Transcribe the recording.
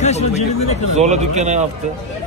Zorla dükkana yaptı.